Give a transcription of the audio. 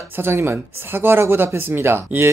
사장님은 사과라고 답했습니다. 이에